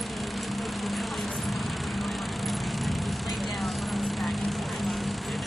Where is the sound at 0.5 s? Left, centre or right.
Centre.